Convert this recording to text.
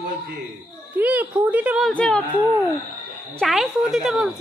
কি ফু দিতে বলছে ও, ফু, চায়ে ফু দিতে বলছে।